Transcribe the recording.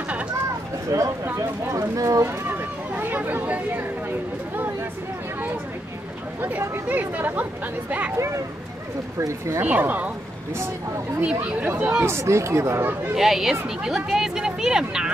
No. Look at right there, he's got a hump on his back. It's a pretty camel. Isn't he beautiful? He's sneaky though. Yeah, he is sneaky. Look, Daddy's gonna feed him.